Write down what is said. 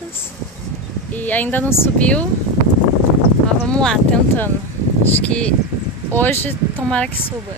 E ainda não subiu, mas vamos lá, tentando. Acho que hoje tomara que suba.